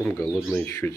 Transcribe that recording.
Голодные чуть-чуть.